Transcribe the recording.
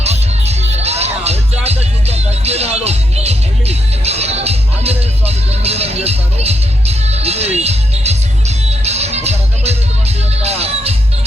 వైశాఖ శుద్ధ దశమి నాడు మళ్ళీ ఆంజనేయ స్వామి జన్మదినం చేస్తారు. ఇది ఒక రకమైనటువంటి యొక్క.